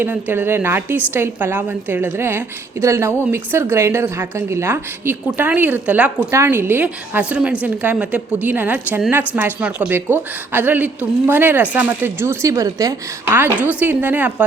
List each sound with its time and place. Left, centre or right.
0.0 s a woman's voice: centre